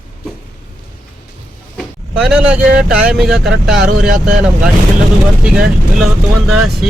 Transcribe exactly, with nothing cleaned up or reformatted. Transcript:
Final ಆಗಿ time ಈಗ correct ಆರೂವರೆ ಆತ. ನಮ್ಮ ಗಾಡಿ ಬಿಲ್ ಅದು ಬಂತೀಗ. ಬಿಲ್ ಅದು ತೊಗೊಂಡ.